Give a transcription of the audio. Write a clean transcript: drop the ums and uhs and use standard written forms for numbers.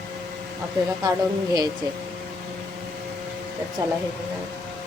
आपल्याला काढून घ्यायचे. तर चला, हे बघा.